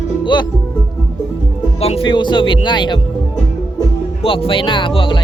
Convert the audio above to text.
โอ้ กล่องฟิวส์ service ง่ายครับ พวกไฟหน้าพวกอะไร